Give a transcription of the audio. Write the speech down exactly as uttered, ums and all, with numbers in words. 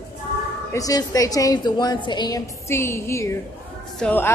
It's just they changed the one to A M C here. So I.